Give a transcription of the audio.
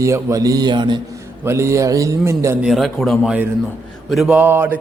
വലിയാണ്, വലിയ ഇൽമിന്റെ നിറകുടമായിരുന്നു. ഒരുപാട്.